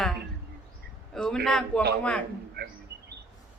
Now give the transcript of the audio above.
เออมันน่ากลัวมาก